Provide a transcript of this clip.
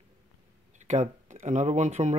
Got another one from